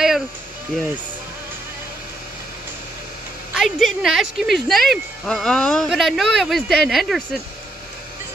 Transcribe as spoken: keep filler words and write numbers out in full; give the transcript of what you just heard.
Yes. I didn't ask him his name. Uh-uh. But I know it was Dan Anderson.